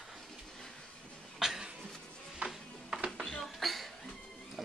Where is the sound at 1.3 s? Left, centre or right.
Centre.